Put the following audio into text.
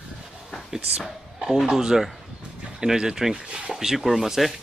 It's Bulldozer energy drink. Bishi gorom ase.